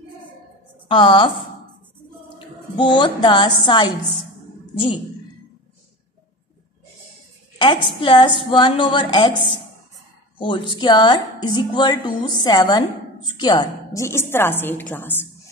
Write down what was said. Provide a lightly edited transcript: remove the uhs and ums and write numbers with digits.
Of both the sides ji, x plus 1 over x whole square is equal to 7 square जी, इस तरह से 8 class.